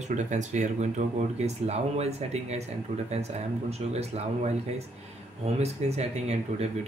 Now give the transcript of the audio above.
Today friends we are going to talk about guys Lava Mobile setting guys, and today friends I am going to show you guys Lava Mobile guys home screen setting, and today video.